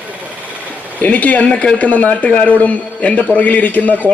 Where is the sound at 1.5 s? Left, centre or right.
Left.